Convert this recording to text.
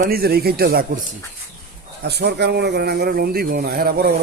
নিজের এই খাইটা যা করছি। আর সরকার মনে করেন আমরা লোন দিব না, এরা বড় বড়।